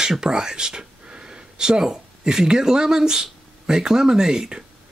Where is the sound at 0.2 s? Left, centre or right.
Centre.